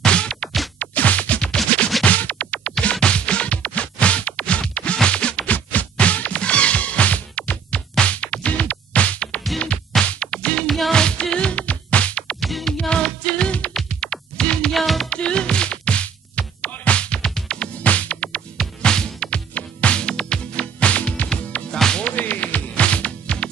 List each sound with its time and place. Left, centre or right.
0.0 s music: centre
0.7 s scratch: left
2.0 s music: left
12.4 s music: centre
12.9 s music: centre
14.7 s music: centre
15.0 s music: centre
22.0 s music: left